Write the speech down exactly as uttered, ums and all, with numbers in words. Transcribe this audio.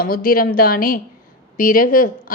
சமுத்திரம்தானே. பிறகு.